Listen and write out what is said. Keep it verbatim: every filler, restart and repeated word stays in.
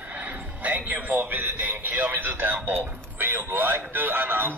Thank you for visiting Kiyomizu Temple. We would like to announce.